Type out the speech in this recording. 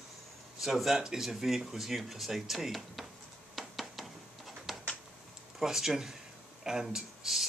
So that is a V equals U plus AT question, and